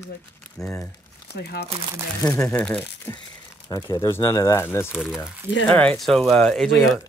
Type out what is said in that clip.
He's like, Yeah. It's like hopping up and down. Okay, there's none of that in this video. Yeah. All right, so AJ.